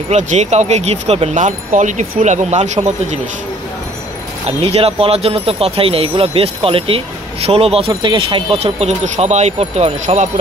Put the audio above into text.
এগুলো যে কাউকে গিফট করবেন, মান কোয়ালিটি ফুল এবং মানসম্মত জিনিস। আর নিজেরা পরার জন্য তো কথাই নেই, এগুলো বেস্ট কোয়ালিটি। 16 বছর থেকে 60 বছর পর্যন্ত সবাই পড়তে পারবেন, সব আপুরা।